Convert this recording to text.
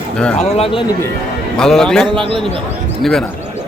হ্যাঁ। ভালো লাগলে নিবে। ভালো লাগলে? ভালো লাগলে নিবে না। নিবে না।